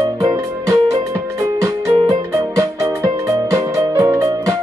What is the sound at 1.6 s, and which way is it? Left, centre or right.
Music, right.